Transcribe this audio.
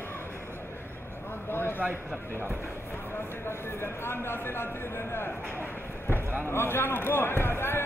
Purista itsensä pihalle. Andas hela tiden där. Bra, Gianno, gå!